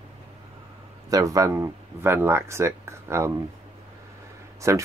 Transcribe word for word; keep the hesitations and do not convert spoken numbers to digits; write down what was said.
They're Van Van Laxic um, seventy.